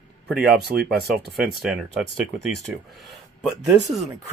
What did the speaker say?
Pretty obsolete by self-defense standards. I'd stick with these two. But this is an